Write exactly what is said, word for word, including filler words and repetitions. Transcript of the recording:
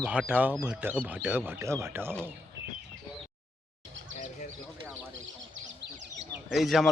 ভাটা ভাটা ভাটা ভাটা ভাটা। এই যে আমার।